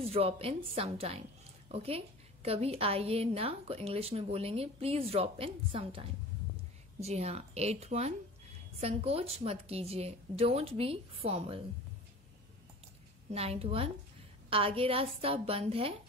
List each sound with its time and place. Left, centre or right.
0.0 s a woman's voice: right
13.3 s a woman's voice: right